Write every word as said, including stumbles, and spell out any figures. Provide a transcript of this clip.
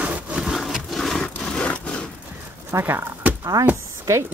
It's like a ice skating.